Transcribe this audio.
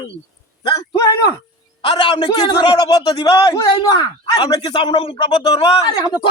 হ্যাঁ? তুই আইনো। আরে আপনি কি চূড়াটা বদ্ধ দিবেন? তুই আইনো। আপনি কি সামনে মুখটা বদ্ধ করবেন? আরে আমি।